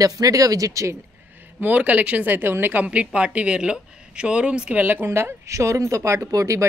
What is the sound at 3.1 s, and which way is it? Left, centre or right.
A woman's voice, centre.